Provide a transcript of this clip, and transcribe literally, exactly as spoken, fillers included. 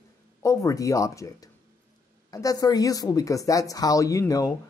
over the object. And that's very useful because that's how you know